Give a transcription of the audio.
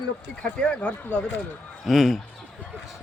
লোকটি খাটিয়ে ঘর তুলাবে তাহলে। হুম।